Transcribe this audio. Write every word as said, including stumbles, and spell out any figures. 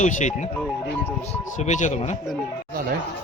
चौशे आहेत ना? हो, दोन चौशे. शुभेच्छा तुम्हाला. धन्यवाद. झालाय.